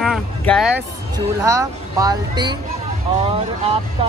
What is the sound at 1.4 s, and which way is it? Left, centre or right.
Speech, centre.